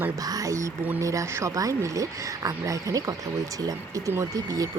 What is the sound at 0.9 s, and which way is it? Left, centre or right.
Speech, right.